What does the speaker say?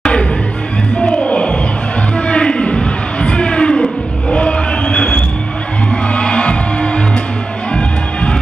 4, 3, 2, 1.